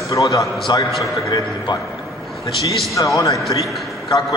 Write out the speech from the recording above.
Proda Zagrepčanka Gredin i partner. Znači, ista onaj trik kako